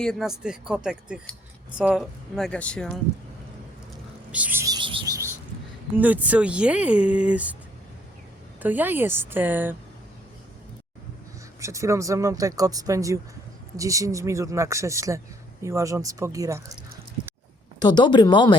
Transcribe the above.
Jedna z tych kotek, tych, co mega się. No co jest? To ja jestem. Przed chwilą ze mną ten kot spędził 10 minut na krześle, mi łażąc po girach. To dobry moment.